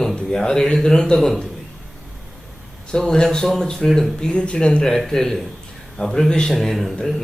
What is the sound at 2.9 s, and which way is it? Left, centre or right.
Speech, centre.